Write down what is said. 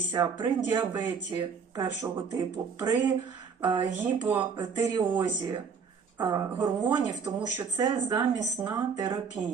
При діабеті першого типу, при гіпотиреозі гормонів, тому що це замісна терапія.